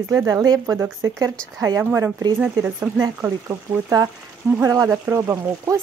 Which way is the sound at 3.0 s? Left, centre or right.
Right.